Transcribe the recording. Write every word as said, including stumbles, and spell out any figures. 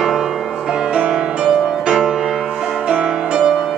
(no speech)